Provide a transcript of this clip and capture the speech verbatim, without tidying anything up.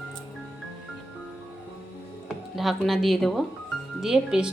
ঢাকনা দিয়ে দেবো, দিয়ে পেস্ট।